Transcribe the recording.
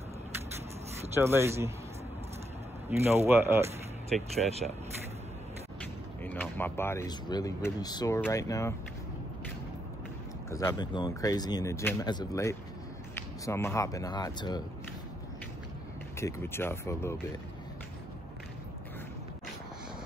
Get your lazy, you know what up. Take the trash out. You know, my body's really, really sore right now because I've been going crazy in the gym as of late. So I'm gonna hop in the hot tub, kick with y'all for a little bit.